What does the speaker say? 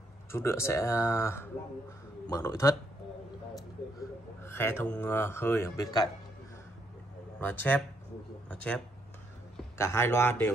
Chút nữa sẽ mở nội thất, khe thông hơi ở bên cạnh, loa chép, loa chép. Cả hai loa đều.